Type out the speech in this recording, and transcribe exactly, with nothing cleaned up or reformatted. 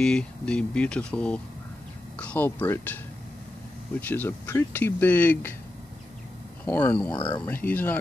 The beautiful culprit, which is a pretty big hornworm. He's not